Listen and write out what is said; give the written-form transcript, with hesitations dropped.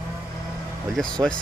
Olha só essa.